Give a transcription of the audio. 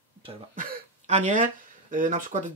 Przerwa. A nie na przykład.